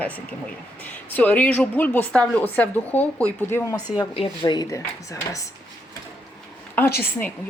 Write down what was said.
Песеньки мої. Все, ріжу бульбу, ставлю оце в духовку і подивимося, як вийде зараз. А, чесник.